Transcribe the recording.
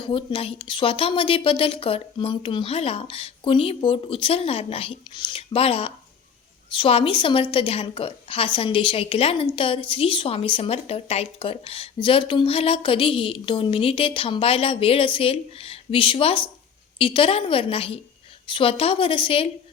होत नाही. स्वतःमध्ये बदल कर, मग तुम्हाला कुणी बोट उचलणार नाही. बाळा, स्वामी समर्थ ध्यान कर. हा संदेश ऐकल्यानंतर श्री स्वामी समर्थ टाईप कर. जर तुम्हाला कधीही 2 मिनिटे थांबायला वेळ असेल, विश्वास इतरांवर नाही, स्वतःवर असेल.